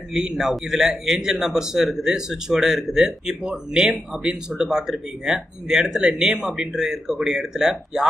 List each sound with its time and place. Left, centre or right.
0.1 s speech: centre